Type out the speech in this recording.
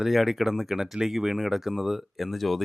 ചാടിക്കിടന്ന് കിണറ്റിലേക്ക് വീണ് കിടക്കുന്നത് എന്ന് ചോദിച്ചു.